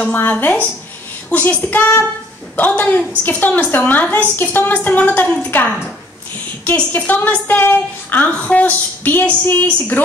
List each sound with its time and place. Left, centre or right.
0.0 s a woman's voice: left